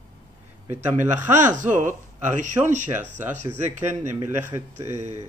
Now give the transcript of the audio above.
ואת המלאכה הזאת, הראשון שעשה, שזה כן מלאכת.